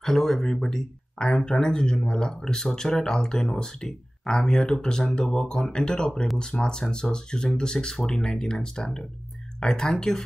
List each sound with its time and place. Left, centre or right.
0.0 s speech: centre